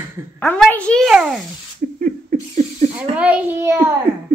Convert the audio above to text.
I'm right here. I'm right here.